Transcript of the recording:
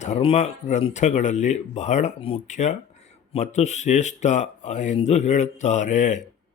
ಧರ್ಮ ಗ್ರಂಥಗಳಲ್ಲಿ ಬಹಳ ಮುಖ್ಯ ಮತ್ತು ಶ್ರೇಷ್ಠ ಎಂದು ಹೇಳುತ್ತಾರೆ.